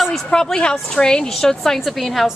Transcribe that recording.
He's probably house trained. He showed signs of being house